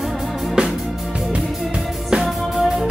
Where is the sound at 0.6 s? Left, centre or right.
Centre.